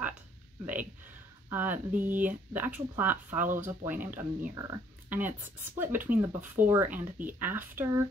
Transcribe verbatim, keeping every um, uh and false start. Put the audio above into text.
Vague. Uh, the, the actual plot follows a boy named Amir, and it's split between the before and the after.